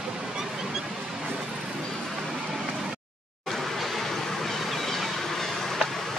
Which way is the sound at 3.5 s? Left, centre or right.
Centre.